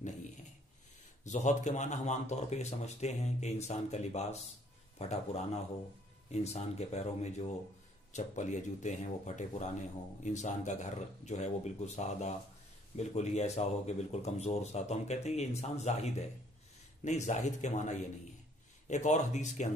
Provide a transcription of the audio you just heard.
नहीं है। ज़ुहद के माना हम आमतौर पे ये समझते हैं कि इंसान का लिबास फटा पुराना हो, इंसान के पैरों में जो चप्पल या जूते हैं वो फटे पुराने हों, इंसान का घर जो है वो बिल्कुल सादा, बिल्कुल ही ऐसा हो कि बिल्कुल कमज़ोर सा, तो हम कहते हैं ये इंसान जाहिद है। नहीं, जाहिद के माना ये नहीं है। एक और हदीस के।